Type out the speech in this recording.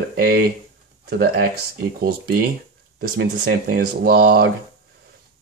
A to the x equals b. This means the same thing as log.